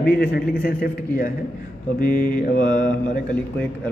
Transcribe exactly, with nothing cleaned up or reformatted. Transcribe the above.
अभी रिसेंटली किसी ने शिफ्ट किया है, तो अभी हमारे कलीग को एक।